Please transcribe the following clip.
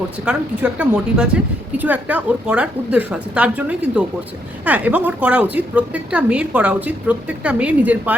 করছে, কারণ কিছু একটা মোটিভ আছে, কিছু একটা ওর করার উদ্দেশ্য আছে, তার জন্যই কিন্তু ও করছে। হ্যাঁ, এবং ওর করা উচিত, প্রত্যেকটা মেয়ের করা উচিত, প্রত্যেকটা মেয়ে নিজের পায়ে।